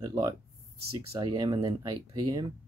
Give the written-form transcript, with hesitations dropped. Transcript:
at like 6 a.m. and then 8 p.m.